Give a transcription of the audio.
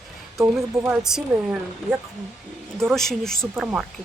То у них бувають ціни як дорожчі, ніж в супермаркеті.